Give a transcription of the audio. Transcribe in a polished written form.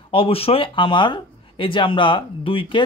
অবশ্যই আমার এই যে আমরা 2কে